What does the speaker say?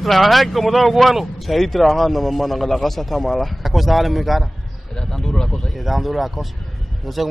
Trabajar como todo cubano. Seguir trabajando, mi hermano, que la cosa está mala. Las cosas valen muy caras. Está tan duro la cosa ahí. Están duras las cosas. No sé.